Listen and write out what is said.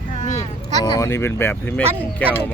นี่ อ๋อ นี่เป็นแบบที่แม่กิ่งแก้ว